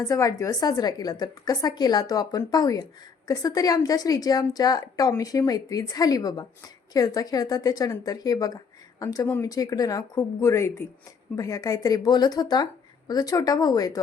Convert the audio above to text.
माझा वाढदिवस साजरा केला. तर कसा केला तो आपण पाहूया. कसं तरी आमच्या श्रीची आमच्या टॉमीशी मैत्री झाली बाबा खेळता खेळता. त्याच्यानंतर हे बघा, आमच्या मम्मीच्या इकडं ना खूप गुरं येते. भैया काहीतरी बोलत होता, माझा छोटा भाऊ आहे तो.